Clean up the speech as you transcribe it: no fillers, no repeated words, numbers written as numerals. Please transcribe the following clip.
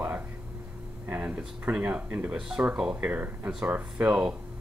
Black, and it's printing out into a circle here, and so our fill